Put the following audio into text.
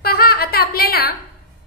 पहा, आता आपल्याला.